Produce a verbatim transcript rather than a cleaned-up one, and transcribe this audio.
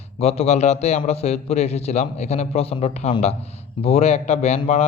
গতকাল রাতে আমরা সৈয়দপুরে এসেছিলাম, এখানে প্রচণ্ড ঠান্ডা। ভোরে একটা ভ্যান ভাড়া।